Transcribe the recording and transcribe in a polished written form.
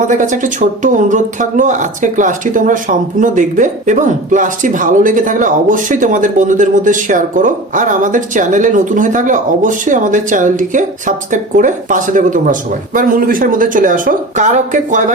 তোমাদের কাছে একটা ছোট্ট অনুরোধ থাকলো, আজকে ক্লাসটি তোমরা সম্পূর্ণ দেখবে এবং ক্লাসটি ভালো লেগে থাকলে অবশ্যই তোমাদের বন্ধুদের মধ্যে শেয়ার করো। আর আমাদের চ্যানেলে নতুন হয়ে থাকলে অবশ্যই আমাদের চ্যানেলটিকে সাবস্ক্রাইব করে পাশে দেখো তোমরা সবাই। এবার মূল বিষয়ের মধ্যে চলে আসো। কারককে কয়